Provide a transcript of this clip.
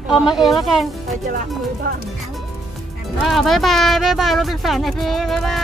เอามาเองแล้วกัน ใครจะล้างมือบ้าง Bye bye bye bye โรบินสันหน่อยสิ bye bye.